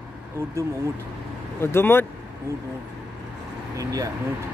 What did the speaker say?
Urdu में ऊँट। Urdu में ऊँट, ऊँट। इंडिया ऊँट।